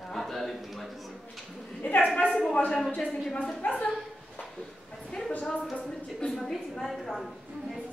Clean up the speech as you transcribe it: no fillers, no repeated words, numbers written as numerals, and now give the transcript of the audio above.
Виталий внимательно. Итак, спасибо, уважаемые участники мастер-класса. А теперь, пожалуйста, посмотрите на экран.